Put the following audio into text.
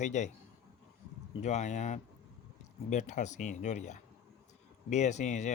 થઈ જાય. જો અહીંયા બેઠા સિંહ જોરિયા, બે સિંહ છે.